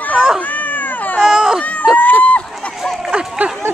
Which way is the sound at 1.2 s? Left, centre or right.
Centre.